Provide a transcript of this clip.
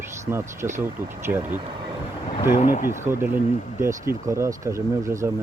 16 часов тут в черзі. То й вони підходили десь кілька разів, каже, ми вже.